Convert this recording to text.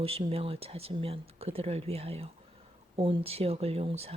50명을 찾으면 그들을 위하여 온 지역을 용서.